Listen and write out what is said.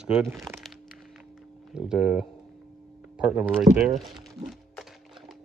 Good. The part number right there.